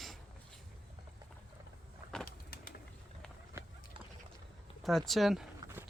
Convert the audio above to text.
Tachen.